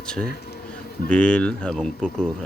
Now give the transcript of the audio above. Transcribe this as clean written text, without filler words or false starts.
আছে বিল এবং পুকুর।